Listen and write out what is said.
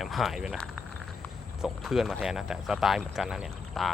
มหายไปนะ ส่งเพื่อนมาแทนนะ แต่สไตล์เหมือนกันนะเนี่ยตา